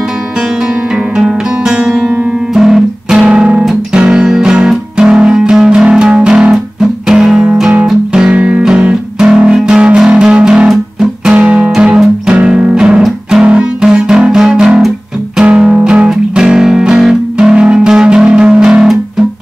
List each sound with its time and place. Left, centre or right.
1.1 s music: centre
6.5 s music: centre
7.2 s music: centre
8.3 s music: right; by 15.8 s centre
15.8 s music: centre